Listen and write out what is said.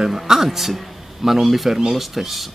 Anzi, ma non mi fermo lo stesso.